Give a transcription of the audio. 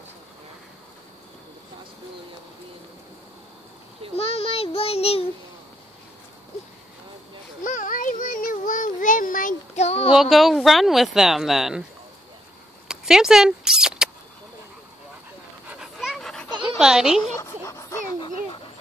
Mom, I want to run with my dog. We'll go run with them then. Samson! Hey, buddy.